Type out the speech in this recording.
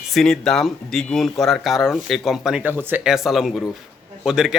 চিনির দাম দ্বিগুণ করার কারণ এই কোম্পানিটা হচ্ছে এস আলম গ্রুপ। ওদেরকে।